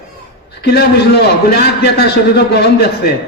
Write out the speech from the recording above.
কিলা বুঝলো? বলে আত দিয়া তার শরীর গরম দেখছে।